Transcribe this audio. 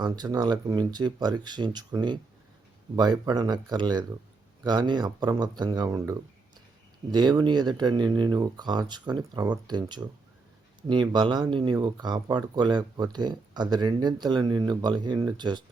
అంచనాలకు మించి పరీక్షించుకుని భయపడనక్కర్లేదు, కానీ అప్రమత్తంగా ఉండు. దేవుని ఎదుట నిన్ను నువ్వు కాచుకొని ప్రవర్తించు. నీ బలాన్ని నీవు కాపాడుకోలేకపోతే అది రెండింతలు నిన్ను బలహీన చేస్తుంది.